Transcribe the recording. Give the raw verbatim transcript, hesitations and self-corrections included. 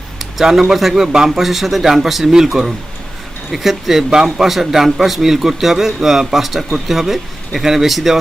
চার নম্বর থাকবে বাম পাশের সাথে ডান পাশের মিলকরণ। এক্ষেত্রে বাম পাশ আর ডান পাশ মিল করতে হবে, পাঁচটা করতে হবে, এখানে বেশি দেওয়া।